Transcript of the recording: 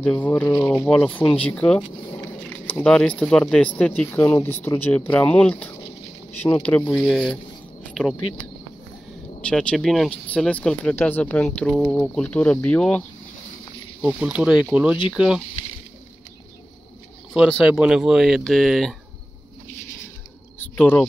Adevăr o boală fungică, dar este doar de estetică, nu distruge prea mult și nu trebuie stropit, ceea ce bineînțeles că îl pretează pentru o cultură bio, o cultură ecologică, fără să aibă nevoie de storop.